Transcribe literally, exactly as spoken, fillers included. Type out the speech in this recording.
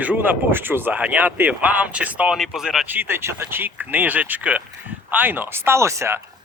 Біжу на пущу заганяти вам, честовані позирачі та читачі, книжечки. Айно, сталося.